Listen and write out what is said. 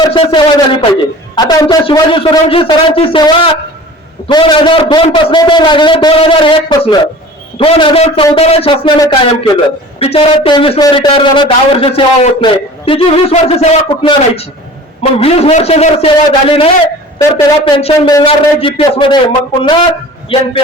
वर्ष सेवा झाली पाहिजे. आता आमच्या शिवाजी सूर्यवंशी सरांची सेवा 2002 पासून ते लागले, 2001 पासून 2014ला शासनाने कायम केलं. बिचारा 23ला रिटायर झाला, 10 वर्ष सेवा होत नाही. तिची 20 वर्ष सेवा कुठं आणायची? मग 20 वर्ष जर सेवा झाली नाही तर त्याला पेन्शन मिळणार नाही जीपीएस मध्ये. मग पुन्हा एनपीएस.